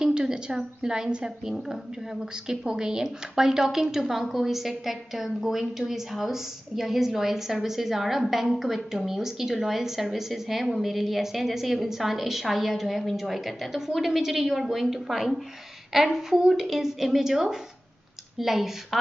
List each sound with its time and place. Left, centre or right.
0.0 s a woman's voice: centre